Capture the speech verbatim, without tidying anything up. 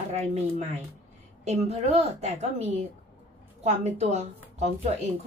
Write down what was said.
อะไรใหม่ๆ Emperor แต่ก็มี ความเป็นตัวของตัวเอง